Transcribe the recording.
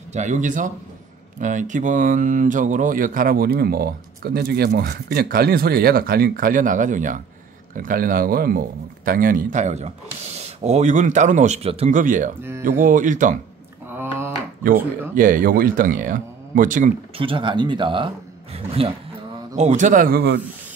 자, 여기서 기본적으로 이거 갈아버리면 뭐 끝내주게 뭐 그냥 갈리는 소리가 얘가 갈려 나가죠. 그냥 갈려 나가고 뭐 당연히 다이오죠. 오, 이거는 따로 넣으십시오. 등급이에요. 네. 요거 1등. 아, 예, 요거 1등이에요. 뭐 지금 주작 아닙니다. 그냥 야, 어쩌다 그거.